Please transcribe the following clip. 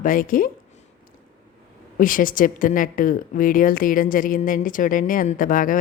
అబ్బాయికి విషెస్ చెప్తున్నట్టు వీడియోలు తీయడం జరిగిందండి. చూడండి ఎంత బాగా.